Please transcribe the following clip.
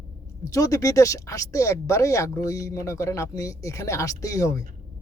যদি বিদেশ আসতে একবারেই আগ্রহী মনে করেন আপনি এখানে আসতেই হবে।